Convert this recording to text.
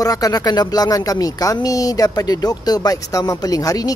Rakan-rakan dan pelanggan kami. Kami daripada Dr. Bikes Taman Perling. Hari ini